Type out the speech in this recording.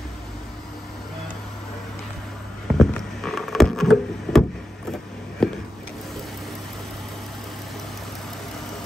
(no speech)